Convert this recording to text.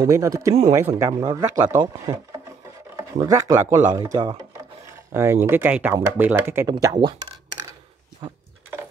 Humic nó tới 90 mấy phần trăm, nó rất là tốt, nó rất là có lợi cho những cái cây trồng, đặc biệt là cái cây trong chậu á.